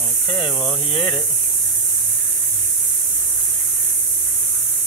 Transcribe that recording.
Okay, well, he ate it.